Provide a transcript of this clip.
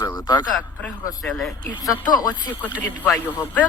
Так? Так, пригрозили. І зато оці, котрі два його били.